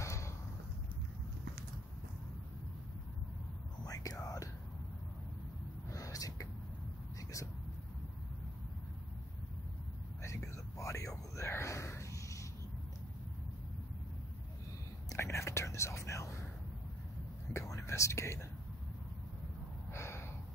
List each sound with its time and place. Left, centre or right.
0.0 s boat: left
3.8 s whispering: left
5.9 s a sound: left
10.2 s a sound: left
15.0 s whispering: left
17.5 s whispering: left
19.9 s gasp: left